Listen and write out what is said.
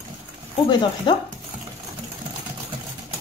وبيضه وحده.